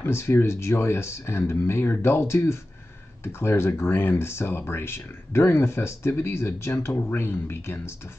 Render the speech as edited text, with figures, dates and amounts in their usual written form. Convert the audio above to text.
Atmosphere is joyous, and Mayor Dulltooth declares a grand celebration. During the festivities, a gentle rain begins to